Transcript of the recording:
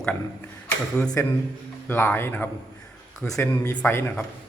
กัน ก็คือเส้นลายนะครับ คือเส้นมีไฟนะครับ